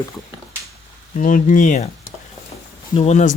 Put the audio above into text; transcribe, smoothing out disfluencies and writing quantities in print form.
Ну ні. Ну вона.